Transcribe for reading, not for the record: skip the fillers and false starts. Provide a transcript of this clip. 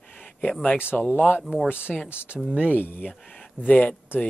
It makes a lot more sense to me that the